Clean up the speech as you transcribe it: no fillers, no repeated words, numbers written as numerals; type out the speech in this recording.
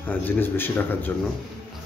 জিনিস বেশি রাখার জন্য।